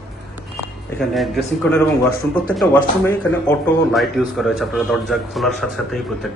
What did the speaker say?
এখানে dressing corner এবং washroom, প্রত্যেকটা ওয়াশরুমে এখানে auto light use করা হয়েছে। আপনারা দরজা খোলার সাথে সাথেই প্রত্যেকটা।